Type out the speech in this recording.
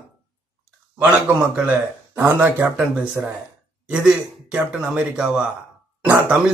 வணக்கம் மக்களே, நான் தான் கேப்டன் பேசுகிறேன். எது கேப்டன் அமெரிக்காவா? நான் தமிழ்.